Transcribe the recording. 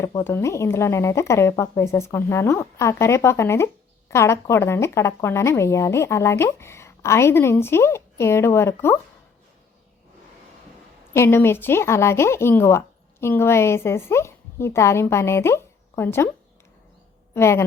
సరిపోతుంది. ఇందులో నేనైతే కరివేపాకు వేసేసుకుంటున్నాను. ఆ కరివేపాకు అనేది కడగకూడదండి, కడగకుండానే వేయాలి. అలాగే 5 నుంచి 7 వరకు ఎండుమిర్చి, అలాగే ఇంగువ వేసేసి ఈ తాలింపు అనేది కొంచెం వేగ.